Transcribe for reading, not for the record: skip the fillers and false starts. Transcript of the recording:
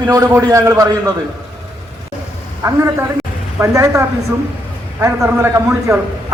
കൂടി ഞങ്ങൾ പറയുന്നത്. അങ്ങനെ തടഞ്ഞ പഞ്ചായത്ത് ഓഫീസും അതിനെ തുടർന്നുള്ള കമ്മ്യൂണിറ്റി ഹാളും.